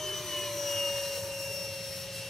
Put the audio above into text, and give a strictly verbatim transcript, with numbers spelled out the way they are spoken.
(no speech)